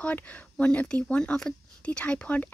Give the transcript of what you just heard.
One of the one off of the Tide Pod.